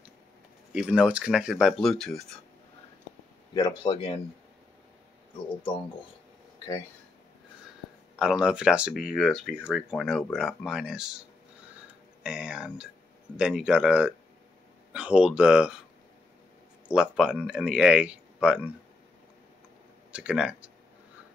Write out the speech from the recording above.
Even though it's connected by Bluetooth, you got to plug in the little dongle, okay? I don't know if it has to be USB 3.0, but mine is. And then you got to hold the left button and the A button to connect.